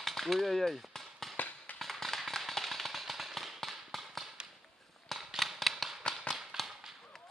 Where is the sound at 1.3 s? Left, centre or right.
Left.